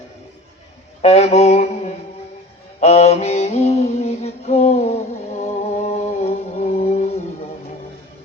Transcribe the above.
এমন আমির।